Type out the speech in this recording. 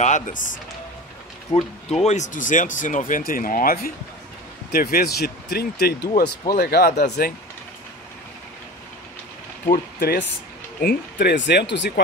Por 2.299. TVs de 32 polegadas, hein? Por 1.349.